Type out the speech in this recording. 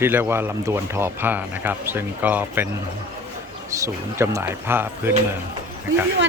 ที่เรียกว่าลำดวนทอผ้านะครับ ซึ่งก็เป็น ศูนย์จำหน่ายผ้าพื้นเมืองนะครับ